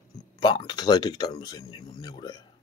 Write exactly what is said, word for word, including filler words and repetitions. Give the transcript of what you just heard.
バーンと叩いてきたりもせんねんもんね、これ。